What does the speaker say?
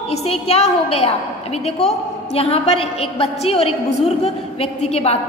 इसे क्या हो गया। अभी देखो यहाँ पर एक बच्ची और एक बुजुर्ग व्यक्ति के बात।